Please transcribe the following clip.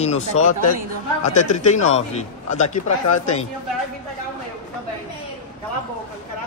Só até 39. Daqui pra cá tem. Vai vir pegar o meu também. Cala a boca, não quero.